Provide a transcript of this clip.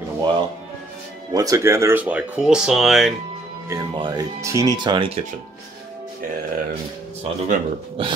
In a while. Once again, there's my cool sign in my teeny tiny kitchen. And it's not November.